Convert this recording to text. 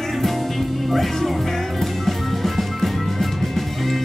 Raise your hand.